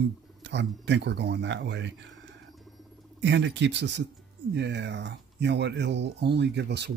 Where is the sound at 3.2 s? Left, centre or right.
Right.